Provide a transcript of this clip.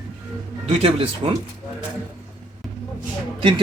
2 table spoon, 3।